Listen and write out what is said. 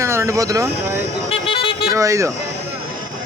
రెండు పోతులు 25.